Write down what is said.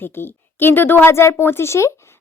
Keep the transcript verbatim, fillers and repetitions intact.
থেকেই। কিন্তু দু হাজার পঁচিশে।